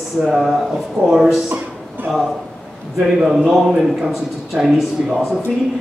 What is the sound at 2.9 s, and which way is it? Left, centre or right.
A man's voice, centre.